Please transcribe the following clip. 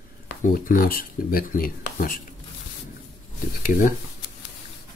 و12، يبقى 2 12، تبقى كده.